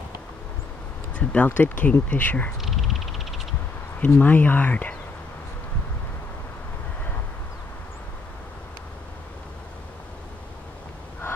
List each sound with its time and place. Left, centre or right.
1.1 s speech: centre
2.6 s a sound: centre
4.0 s speech: left